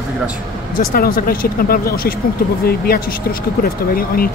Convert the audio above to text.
Wygrać. Ze Stalą zagraliście tak naprawdę o 6 punktów, bo wybijacie się troszkę górę w tabeli. Oni